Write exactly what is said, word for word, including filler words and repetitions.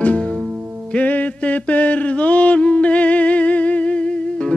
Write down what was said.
Que te perdone.